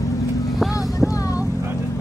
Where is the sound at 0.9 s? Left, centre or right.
Left.